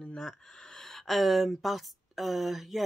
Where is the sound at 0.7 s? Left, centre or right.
Centre.